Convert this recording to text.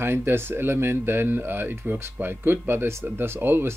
Behind this element, then it works quite good, but there's always